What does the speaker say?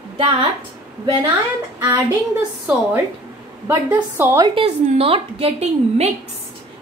That when I am adding the salt, but the salt is not getting mixed.